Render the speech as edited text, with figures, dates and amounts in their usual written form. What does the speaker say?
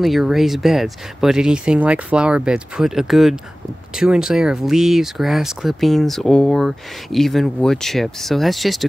Your raised beds, but anything like flower beds, put a good 2-inch layer of leaves, grass clippings, or even wood chips. So that's just a